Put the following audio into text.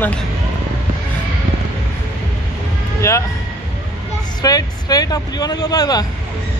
Yeah. Straight, straight up. You wanna go like that?